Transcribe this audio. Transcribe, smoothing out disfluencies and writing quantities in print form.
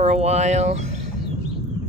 For a while.